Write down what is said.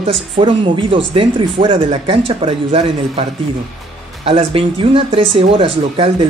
Fueron movidos dentro y fuera de la cancha para ayudar en el partido. A las 21:13 horas local del